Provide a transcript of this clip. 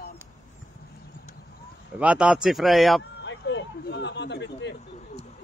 Hyvä tatsi, Freija.